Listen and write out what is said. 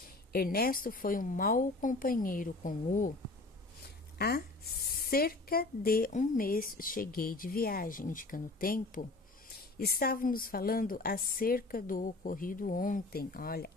Ernesto foi um mau companheiro com o. Há cerca de um mês cheguei de viagem, indicando o tempo. Estávamos falando acerca do ocorrido ontem. Olha,